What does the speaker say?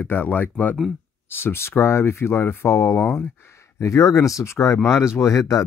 Hit that like button, subscribe if you'd like to follow along. And if you are going to subscribe, might as well hit that